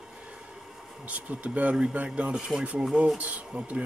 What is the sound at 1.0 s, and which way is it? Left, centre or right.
Speech, right.